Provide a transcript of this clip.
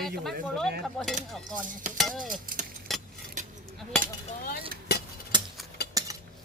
มันบ่ลง คันบ่หินออกก่อนนะ เออ เอาหินออกก่อน